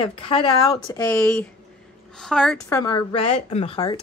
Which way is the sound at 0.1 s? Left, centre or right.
Centre.